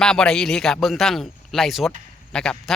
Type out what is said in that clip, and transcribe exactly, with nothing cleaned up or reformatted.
มาบ่ได้อีหลีกะเบิ่งทั้งไลฟ์สดนะครับ